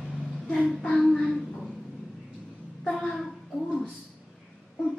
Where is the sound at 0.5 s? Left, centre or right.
Centre.